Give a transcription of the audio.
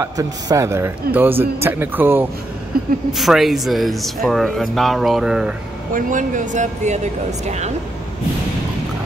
And feather. Those are technical phrases for a non-rotor. When one goes up, the other goes down.